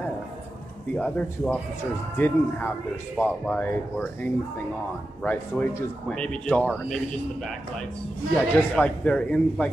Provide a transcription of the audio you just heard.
Left, the other two officers didn't have their spotlight or anything on, right? So it just went dark. Maybe just the back lights. Yeah, just like they're in, like.